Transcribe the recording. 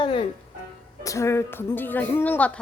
절 던지기가 힘든 것 같아요.